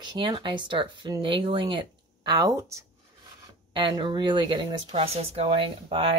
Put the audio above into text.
Can I start finagling it out and really getting this process going by